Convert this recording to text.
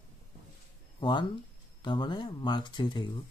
1, তাৰমানে মাৰ্ক 3 থাকিব।